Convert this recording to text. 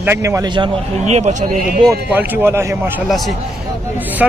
लगने वाले जानवर है। ये बच्चा देखिए बहुत क्वालिटी वाला है माशाल्लाह से। सब।